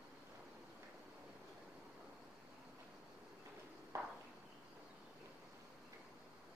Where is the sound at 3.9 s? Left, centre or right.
Right.